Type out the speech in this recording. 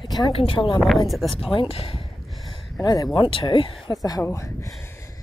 They can't control our minds at this point. I know they want to, with the whole